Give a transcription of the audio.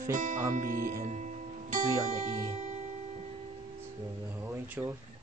Fit Ambi and Dwi on the E. So the whole intro.